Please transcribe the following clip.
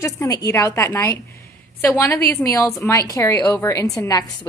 Just going to eat out that night. So one of these meals might carry over into next week.